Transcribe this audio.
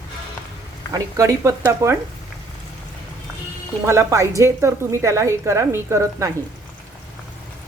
आणि कढीपत्ता पण तुम्हाला पाहिजे तर तुम्ही त्याला हे करा, मी करत नाही.